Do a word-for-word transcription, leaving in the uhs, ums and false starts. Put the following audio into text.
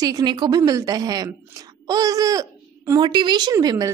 सीखने को भी मिलता है और मोटिवेशन भी मिलता।